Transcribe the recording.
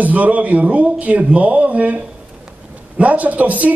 Здорові руки, ноги, начебто всі.